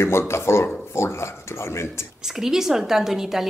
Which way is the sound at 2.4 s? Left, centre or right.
Centre.